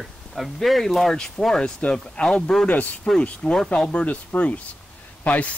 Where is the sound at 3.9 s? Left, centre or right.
Left.